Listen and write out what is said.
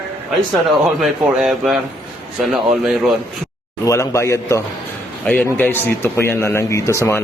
Ay, sana all may forever. Sana all may ron. Walang bayad to. Ayan guys, dito po yan na lang dito sa mga